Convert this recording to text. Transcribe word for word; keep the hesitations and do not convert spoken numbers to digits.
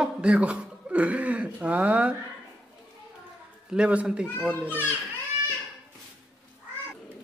देखो हाँ ले बसंती और ले ले।